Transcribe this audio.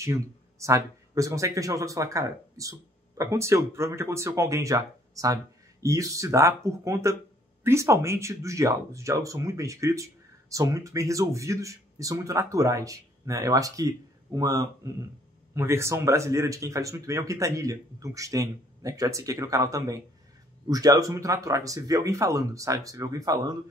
Sabe? Você consegue fechar os olhos e falar: cara, isso aconteceu, provavelmente aconteceu com alguém já, sabe? E isso se dá por conta, principalmente, dos diálogos. Os diálogos são muito bem escritos, são muito bem resolvidos e são muito naturais, né? Eu acho que uma versão brasileira de quem faz isso muito bem é o Quintanilha, o Tungstênio, né? Que já disse aqui no canal também. Os diálogos são muito naturais, você vê alguém falando, sabe? Você vê alguém falando.